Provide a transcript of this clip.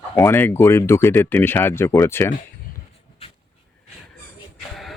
অনেক গরিব দুঃখীদের তিনি সাহায্য করেছেন।